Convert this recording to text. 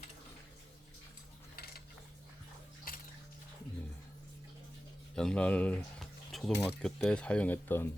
옛날 초등학교 때 사용했던.